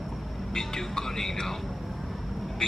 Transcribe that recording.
Phía trước có đèn đỏ.